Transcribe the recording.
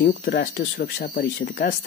संयुक्त राष्ट्र सुरक्षा परिषद का।